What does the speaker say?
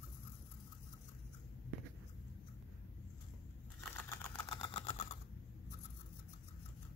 (no speech)